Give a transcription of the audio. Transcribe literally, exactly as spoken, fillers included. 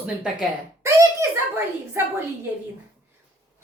З ним таке? Який заболів, заболіє він.